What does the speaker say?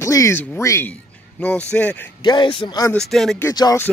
Please read. You know what I'm saying? Gain some understanding. Get y'all some.